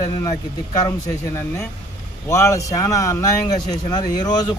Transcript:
నాకు ధిక్కారం చేసినన్ని వాళ్ళు చాలా అన్యాయంగా చేసినారు. ఈరోజు.